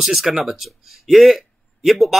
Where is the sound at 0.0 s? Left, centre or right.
Centre.